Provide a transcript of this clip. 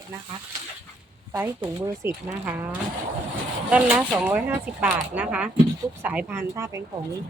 นะคะ ไซส์ถุงเบอร์10นะคะ ต้นละ250 บาทนะคะ ทุกสายพันธุ์ถ้าเป็นของ